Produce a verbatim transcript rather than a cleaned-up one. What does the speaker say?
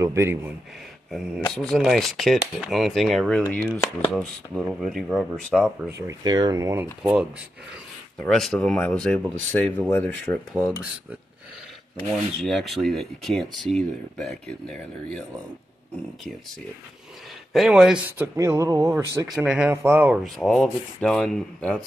Bitty one. And this was a nice kit, but the only thing I really used was those little bitty rubber stoppers right there and one of the plugs. The rest of them I was able to save the weatherstrip plugs, but the ones you actually that you can't see, they're back in there. They're yellow. You can't see it. Anyways, took me a little over six and a half hours. All of it's done. That's